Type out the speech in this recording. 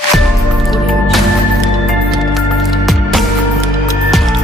Audio Jungle.